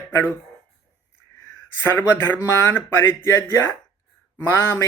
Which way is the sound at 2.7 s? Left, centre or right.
Left.